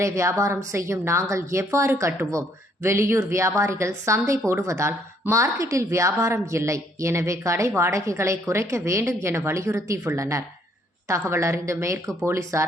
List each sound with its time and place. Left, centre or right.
0.0 s a woman's voice: right